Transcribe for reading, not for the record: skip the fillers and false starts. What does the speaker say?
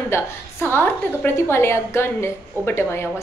සාර්ථක ප්‍රතිඵලයක් ගන්න ඔබටමයි.